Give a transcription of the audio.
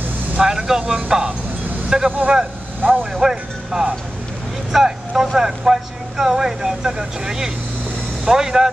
才能够温饱。这个部分，劳委会一再都是很关心各位的这个权益，所以呢。